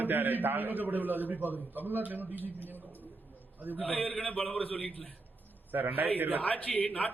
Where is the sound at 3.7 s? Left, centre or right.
Left.